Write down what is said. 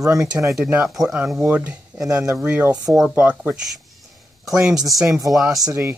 Remington I did not put on wood, and then the Rio 4 buck, which claims the same velocity.